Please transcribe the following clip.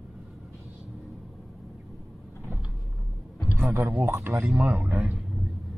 I've got to walk a bloody mile now.